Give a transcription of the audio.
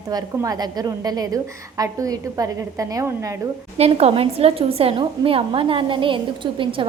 వరకు మా దగ్గర ఉండలేదు, అటు ఇటు పరిగెడుతూనే ఉన్నాడు. నేను కామెంట్స్లో చూశాను, మీ అమ్మ నాన్నని ఎందుకు చూపించవా?